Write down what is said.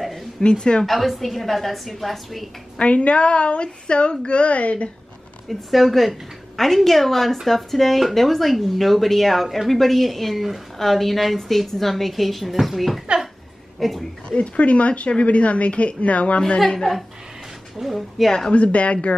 Me too. I was thinking about that soup last week. I know, it's so good. It's so good. I didn't get a lot of stuff today. There was like nobody out. Everybody in the United States is on vacation this week. It's pretty much everybody's on vacation. No, I'm not either. Ooh. Yeah, I was a bad girl.